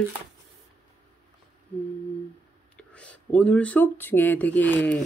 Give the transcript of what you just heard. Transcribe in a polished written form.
오늘 수업 중에 되게